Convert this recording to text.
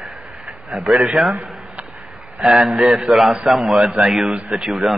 Britisher, and if there are some words I use that you don't